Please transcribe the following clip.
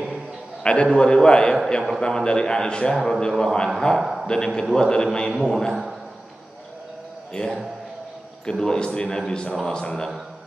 Ada dua riwayat, yang pertama dari Aisyah radhiyallahu anha dan yang kedua dari Maimunah. Ya, kedua istri Nabi sallallahu alaihi wasallam.